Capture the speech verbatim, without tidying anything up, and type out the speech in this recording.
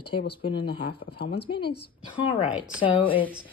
A tablespoon and a half of Hellmann's mayonnaise. All right, so it's